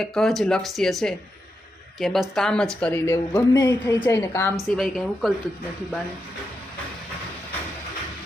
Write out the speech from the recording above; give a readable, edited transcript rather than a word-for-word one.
એક જ લક્ષ્ય છે કે બસ કામ જ કરી લેવું, ગમે એ થઈ જાય ને, કામ સિવાય કંઈ ઉકલતું જ નથી બાને.